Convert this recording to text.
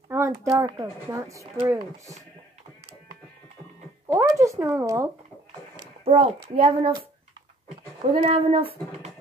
I want dark oak, not spruce. Or just normal oak. Bro, we have enough. We're gonna have enough.